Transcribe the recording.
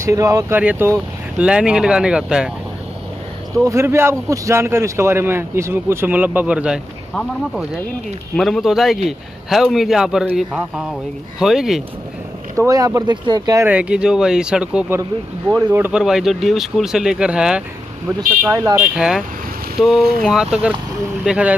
सिर्फ कार्य तो लाइनिंग लगाने का होता है, तो फिर भी आपको कुछ जानकारी उसके बारे में, इसमें कुछ मलबा भर जाए? हाँ, मरम्मत हो जाएगी इनकी। मरम्मत हो जाएगी, है उम्मीद यहाँ पर? हाँ, होएगी। होएगी। तो वो यहाँ पर देखते हैं, कह रहे हैं कि जो भाई सड़कों पर भी बोड़ी रोड पर भाई जो डीव स्कूल से लेकर है वो जो स्काई लारक है, तो वहाँ तक अगर देखा जाए।